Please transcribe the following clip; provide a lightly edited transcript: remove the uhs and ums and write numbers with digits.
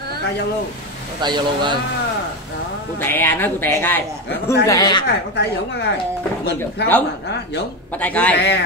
Bắt tay giao lưu. Bắt tay giao lưu coi. Cô tè nói cô tè coi. Bắt tay Dũng coi, bắt tay Dũng coi. Mình Dũng. Đó, Dũng. Bắt tay coi.